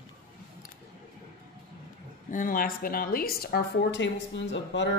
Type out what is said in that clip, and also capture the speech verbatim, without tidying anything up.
And last but not least, our four tablespoons of butter.